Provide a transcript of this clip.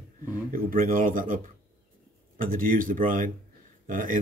It will bring all of that up, and they'd use the brine in